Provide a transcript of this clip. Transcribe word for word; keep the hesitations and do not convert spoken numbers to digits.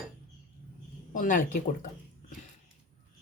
ഒന്ന് ഇളക്കി കൊടുക്കാം.